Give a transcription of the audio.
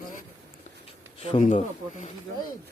সুন্দর।